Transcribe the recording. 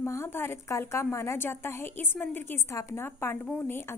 महाभारत काल का माना जाता है। इस मंदिर की स्थापना पांडवों ने।